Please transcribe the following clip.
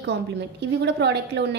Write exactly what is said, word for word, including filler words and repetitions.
Complement. ఇవి కూడా ప్రోడక్ట్లో ఉన్నాయి.